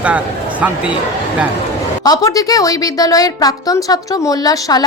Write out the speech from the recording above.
শান্তি দেন। অপরদিকে ওই বিদ্যালয়ের প্রাক্তন ছাত্র মোল্লা।